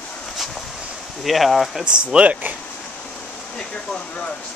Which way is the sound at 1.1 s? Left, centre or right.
Centre.